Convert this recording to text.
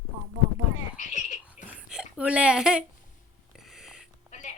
Bam bam bam. Öyle. Öyle.